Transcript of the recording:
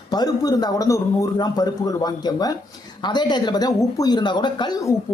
பருப்பு இருந்தால் கூட ஒரு 100 கிராம் பருப்புகள் வாங்கிக்கோங்க. அதே டயத்தில் பார்த்தீங்கன்னா உப்பு இருந்தால் கூட கல் உப்பு.